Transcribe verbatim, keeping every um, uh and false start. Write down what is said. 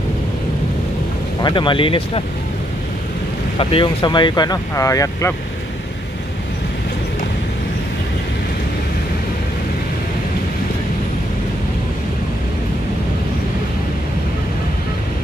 Maganda, malinis na. Pati yung sa may ano, uh, yacht club.